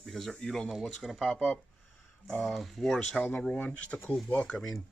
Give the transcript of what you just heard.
Because you don't know what's going to pop up. War is Hell #1. Just a cool book. I mean,